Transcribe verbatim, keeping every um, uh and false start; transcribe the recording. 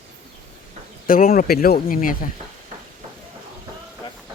ตกลงเราเป็นโรคยังไงซะ